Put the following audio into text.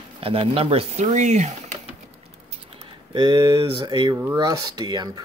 And then number 3 is a Rusty, I'm